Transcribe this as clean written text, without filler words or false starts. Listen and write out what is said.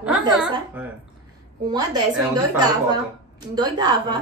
Uma dessa? É. Uma dessa, eu endoidava. Endoidava.